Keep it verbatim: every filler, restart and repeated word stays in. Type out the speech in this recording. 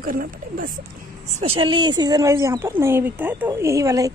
करना पड़े बस। Specially season wise यहाँ पर नहीं बिकता है, तो यही वाला एक।